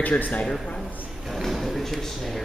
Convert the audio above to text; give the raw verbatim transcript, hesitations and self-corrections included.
Richard Snyder Prize? The Richard Snyder.